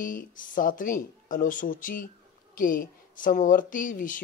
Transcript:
सातवीं अनुसूची के समवर्ती विषयों।